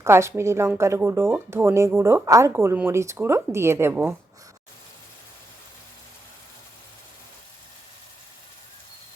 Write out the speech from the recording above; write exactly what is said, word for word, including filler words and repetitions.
কাশ্মীরি লঙ্কার গুঁড়ো, ধনে গুঁড়ো আর গোলমরিচ গুঁড়ো দিয়ে দেব।